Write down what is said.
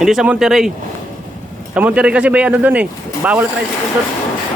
Hindi sa Monterey. Sa Monterey kasi may ano doon eh. Bawal tricycle doon.